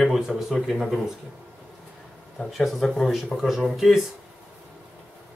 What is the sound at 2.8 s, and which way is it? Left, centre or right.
Speech, centre.